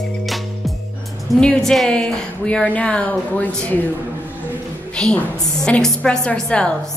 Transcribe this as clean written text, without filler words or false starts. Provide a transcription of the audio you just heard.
New day, we are now going to paint and express ourselves.